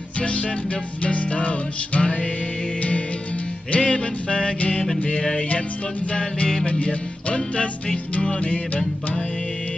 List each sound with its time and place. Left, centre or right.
0.2 s music: left
3.7 s music: left
6.6 s music: left